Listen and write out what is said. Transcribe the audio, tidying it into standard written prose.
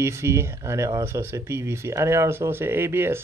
And they also say PVC, and they also say ABS.